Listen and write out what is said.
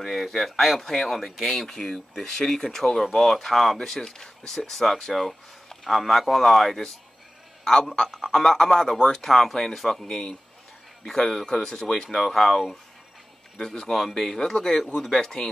It is. Yes, I am playing on the GameCube, the shitty controller of all time. This shit sucks, yo. I'm not gonna lie. I'm gonna have the worst time playing this fucking game because of the situation of how this is gonna be. Let's look at who the best team.